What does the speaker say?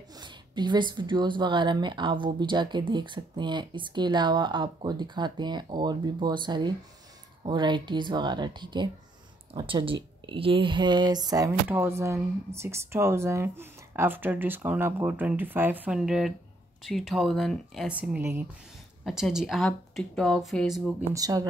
Previous videos वगैरह में आप वो भी जाके देख सकते हैं। इसके अलावा आपको दिखाते हैं और भी बहुत सारी वैरायटीज़ वगैरह, ठीक है। अच्छा जी, ये है 7,000, 6,000, आफ्टर डिस्काउंट आपको 2,500, 3,000 ऐसे मिलेगी। अच्छा जी, आप टिकटॉक, फेसबुक, इंस्टाग्राम।